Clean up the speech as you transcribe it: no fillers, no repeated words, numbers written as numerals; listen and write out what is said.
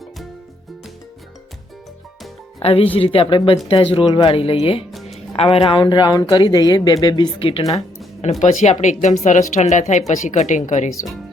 આવી જ રીતે આપણે બધા જ રોલ વાળી લઈએ. આવા રાઉન્ડ રાઉન્ડ કરી દઈએ બે બે બિસ્કિટના અને પછી આપણે એકદમ સરસ ઠંડા થાય પછી કટિંગ કરીશું.